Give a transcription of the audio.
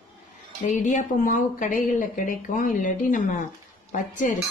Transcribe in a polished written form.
இந்த இடியாப்ப மாவு கடைகளில் கிடைக்கும், இல்லாட்டி நம்ம பச்சை அரிசி.